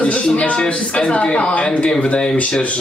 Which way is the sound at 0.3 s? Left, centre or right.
Left.